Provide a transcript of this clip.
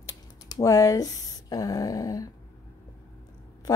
was